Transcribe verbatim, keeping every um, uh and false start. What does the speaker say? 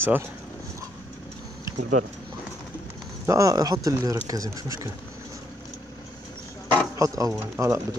البلد. لا، حط الركازة، مش مشكلة. حط أول. آه لا.